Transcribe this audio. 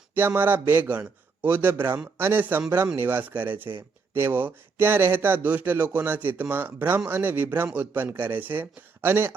ત્યાં મારા બે ગણ ઉદભ્રમ અને સંભ્રમ નિવાસ કરે છે. તેઓ ત્યાં રહેતા દુષ્ટ લોકોના ચિત્તમાં ભ્રમ અને વિભ્રમ ઉત્પન્ન કરે છે અને